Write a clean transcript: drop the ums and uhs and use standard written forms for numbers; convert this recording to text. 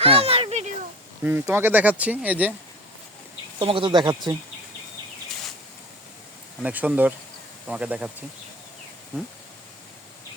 হ্যাঁ। আমার ভিডিও। তোমাকে দেখাচ্ছি, এই যে তোমাকে তো দেখাচ্ছি, অনেক সুন্দর, তোমাকে দেখাচ্ছি। হুম।